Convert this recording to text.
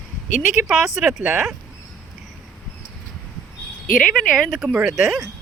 இன்னைக்கு பாசுரத்தில் இறைவன் எழுந்துக்கும் பொழுது